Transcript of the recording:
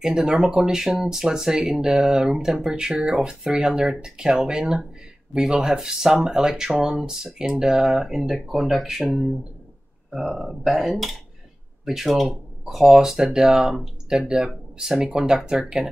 In the normal conditions, let's say in the room temperature of 300 Kelvin, we will have some electrons in the conduction band, which will cause that the semiconductor can